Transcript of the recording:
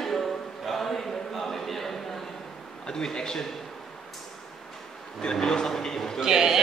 Yeah? Maybe. I do in action. Take the pillows off again. Okay.